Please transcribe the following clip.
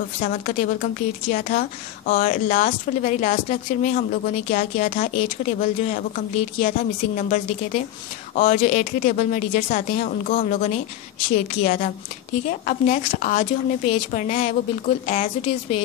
Seventh का table complete किया था और लास्ट वाले very last lecture में हम लोगों ने क्या किया था, 8 का टेबल जो है वो कंप्लीट किया था, मिसिंग नंबर्स लिखे थे और जो 8 के टेबल में डिजिट्स आते हैं उनको हम लोगों ने शेड किया था। ठीक है, अब नेक्स्ट आज जो हमने पेज पढ़ना है वो बिल्कुल as it is page.